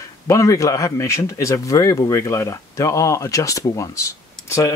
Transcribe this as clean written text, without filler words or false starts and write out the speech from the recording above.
One regulator I haven't mentioned is a variable regulator. There are adjustable ones. So